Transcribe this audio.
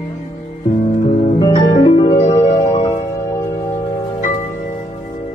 (no speech)